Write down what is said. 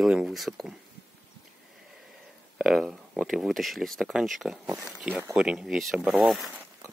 Делаем высадку. Вот и вытащили из стаканчика. Вот я корень весь оборвал.